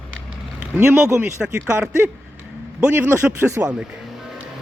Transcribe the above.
Nie mogą mieć takie karty, bo nie wnoszą przesłanek.